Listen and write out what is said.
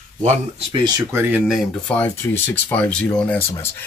One space your query and name to 53650 on SMS.